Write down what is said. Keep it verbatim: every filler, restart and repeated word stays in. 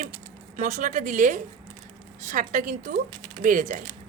মশলাটা দিলে স্বাদটা কিন্তু বেড়ে যায়।